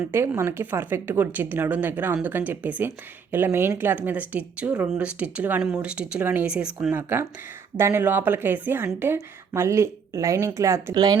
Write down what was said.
అంటే మనకి పర్ఫెక్ట్గా వచ్చింది నడుం దగ్గర. అందుకని చెప్పేసి ఇలా మెయిన్ క్లాత్ మీద స్టిచ్ 2 స్టిచ్లు కానీ 3 స్టిచ్లు కానీ వేసేసుకున్నాక దాన్ని లోపలికి వేసి, అంటే మళ్ళీ లైనింగ్ క్లాత్.